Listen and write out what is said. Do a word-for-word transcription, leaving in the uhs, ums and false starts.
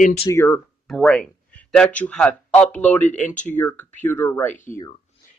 Into your brain that you have uploaded into your computer right here.